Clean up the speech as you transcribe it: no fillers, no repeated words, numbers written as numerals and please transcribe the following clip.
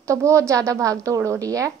तो बहुत ज़्यादा भाग दौड़ हो रही है।